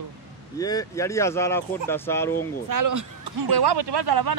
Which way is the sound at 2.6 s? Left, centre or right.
Right.